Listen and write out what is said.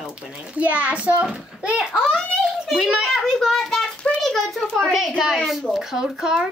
Opening. Yeah, so the only thing that we got that's pretty good so far is the guys, code card.